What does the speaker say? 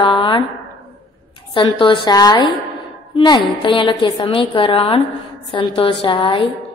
સંતોષાય નહીં. તો અહીંયા લખીએ, સમીકરણ સંતોષાય.